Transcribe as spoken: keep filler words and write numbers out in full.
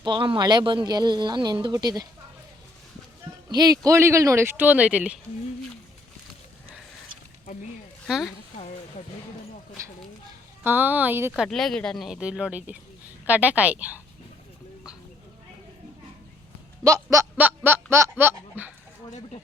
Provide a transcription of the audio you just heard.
ಅಪ್ಪ, ಮಳೆ ಬಂದು ಎಲ್ಲ ನೆಂದ್ಬಿಟ್ಟಿದೆ. ಏ, ಕೋಳಿಗಳು ನೋಡಿ ಎಷ್ಟೊಂದು ಐತೆ ಇಲ್ಲಿ. ಹಾಂ ಹಾಂ ಇದು ಕಡಲೆ ಗಿಡನೇ ಇದು. ಇಲ್ಲಿ ನೋಡಿದ್ದಿ, ಕಡಲೆಕಾಯಿ. ಬ ಬ ಬ ಬ ಬ ಬ.